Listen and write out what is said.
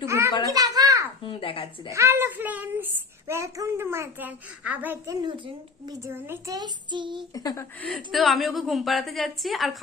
একটু ঘুম পাড়া। দেখাচ্ছি। Hello friends, welcome to my channel. আবার একটা নতুন ভিডিও নিয়ে এসেছি। তো আমি ওকে ঘুম পাড়াতে যাচ্ছি আর।